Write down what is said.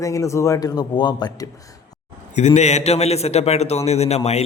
സുഖമായിട്ടിരുന്ന് പോകാൻ പറ്റും. ഇതിന്റെ ഏറ്റവും വലിയ സെറ്റപ്പായിട്ട് തോന്നി ഇതിന്റെ.